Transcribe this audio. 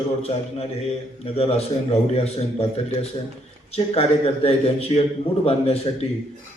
चालणारे हे नगर असेल, राहुरी असेल, पाथर्डी असेल, जे कार्यकर्ते आहेत त्यांची एक मूठ बांधण्यासाठी.